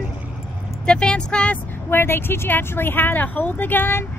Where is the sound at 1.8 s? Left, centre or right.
Left.